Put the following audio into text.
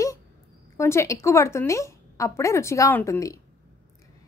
కొంచెం ఎక్కువ పడుతుంది, అప్పుడే రుచిగా ఉంటుంది.